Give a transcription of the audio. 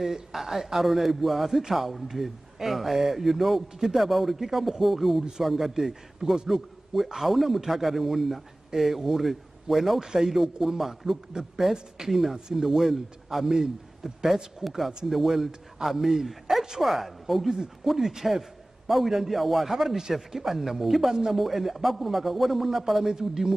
A rona e buang ha se tlhaho ntho ena. Ke taba hore ke ka mokgwa o re hodiswang ka teng, because look, ha hona motho a ka reng ho nna hore wena o hlahile o kolomaka. Look, the best cleaners in the world are men, the best cookers in the world are men. Actually. Wa utlwisisa? Ko di-chef ba winang di-award. Ha ba re di-chef ke banna moo. Ke banna moo, and ba kolomaka. O bone monna palametse hodimo.